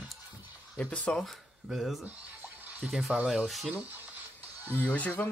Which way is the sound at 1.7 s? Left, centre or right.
Centre.